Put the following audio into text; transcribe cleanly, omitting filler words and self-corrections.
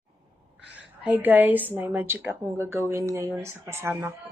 Hi guys, may magic akong gagawin ngayon sa kasama ko.